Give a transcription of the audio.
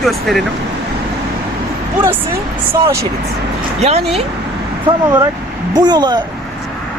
Gösterelim. Burası sağ şerit. Yani tam olarak bu yola.